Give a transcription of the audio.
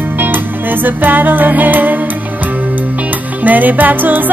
There's a battle ahead, many battles.